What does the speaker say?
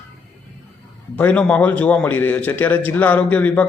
ભયનો માહોલ જોવા મળી રહ્યો છે. ત્યારે જિલ્લા આરોગ્ય વિભાગ.